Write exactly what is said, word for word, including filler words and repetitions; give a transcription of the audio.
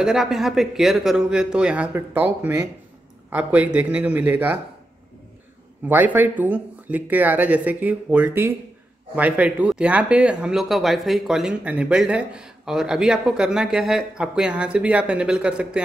अगर आप यहाँ पे केयर करोगे तो यहाँ पे टॉप में आपको एक देखने को मिलेगा वाईफाई टू लिख के आ रहा है, जैसे कि VoLTE wifi to. तो यहाँ पे हम लोग का wifi calling enabled है। और अभी आपको करना क्या है, आपको यहाँ से भी आप एनेबल कर सकते हैं।